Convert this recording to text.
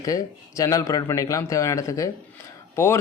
ஜன்னல் ப்ரொவைட் பண்ணிக்கலாம் தேவையான இடத்துக்கு. போர்.